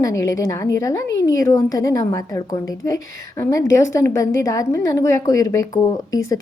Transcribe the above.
ನಾನು ಹೇಳಿದೆ, ನಾನು ಇರಲ್ಲ, ನೀನು ಇರು ಅಂತಲೇ ನಾವು ಮಾತಾಡ್ಕೊಂಡಿದ್ವಿ. ಆಮೇಲೆ ದೇವಸ್ಥಾನಕ್ಕೆ ಬಂದಿದ್ದಾದ್ಮೇಲೆ ನನಗೂ ಯಾಕೋ ಇರಬೇಕು ಈ ಸತಿ.